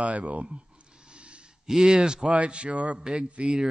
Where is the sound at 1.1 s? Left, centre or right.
Right.